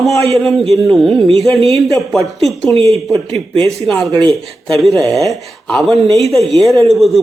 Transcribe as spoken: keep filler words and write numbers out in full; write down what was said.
ராமாயணம் என்னும் மிக நீண்ட பட்டு துணியை பற்றி பேசினார்களே தவிர அவன் நெய்த ஏறெழுபது.